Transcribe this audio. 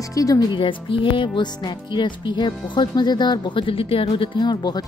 इसकी जो मेरी रेसिपी है वो स्नैक की रेसिपी है, बहुत मज़ेदार, बहुत जल्दी तैयार हो जाते हैं और बहुत।